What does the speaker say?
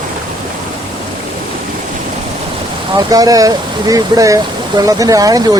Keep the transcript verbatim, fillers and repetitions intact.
ആൾക്കാര് ഇത് ഇവിടെ വെള്ളത്തിന്റെ ആഴം ചോദിച്ചു.